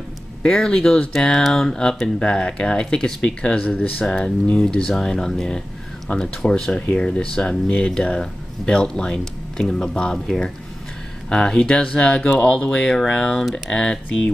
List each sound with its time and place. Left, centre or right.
0.4 s speech: centre
3.5 s speech: left
4.0 s speech: centre
12.8 s speech: centre